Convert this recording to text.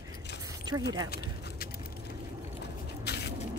Straight up.